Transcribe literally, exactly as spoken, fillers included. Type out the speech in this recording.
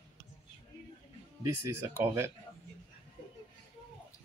This is a Corvette.